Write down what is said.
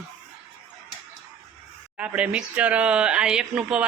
આપણે મિક્સર આ એકનું પવા.